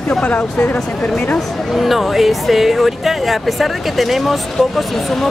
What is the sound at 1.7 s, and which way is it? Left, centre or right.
Speech, centre.